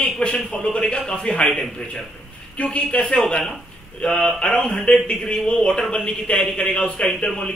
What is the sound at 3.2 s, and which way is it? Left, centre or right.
A man's voice, centre.